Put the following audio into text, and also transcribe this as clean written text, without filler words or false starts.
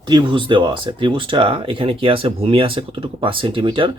ত্রিভুজ দেওয়া আছে। ত্রিভুজটা এখানে কি আছে? ভূমি আছে কতটুকু? 5 সেন্টিমিটার।